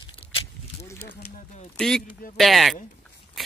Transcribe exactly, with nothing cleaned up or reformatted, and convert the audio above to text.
Tic tac.